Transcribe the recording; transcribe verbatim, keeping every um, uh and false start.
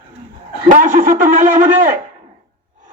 बार्शी सत्र न्यायालयामध्ये.